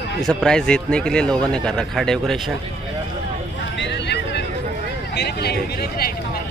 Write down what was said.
ये सब प्राइज़ जीतने के लिए लोगों ने कर रखा है डेकोरेशन। देखिए।